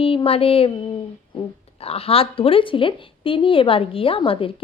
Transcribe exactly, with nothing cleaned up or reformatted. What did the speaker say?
মানে হাত ধরেছিলেন, তিনি এবার গিয়ে আমাদেরকে।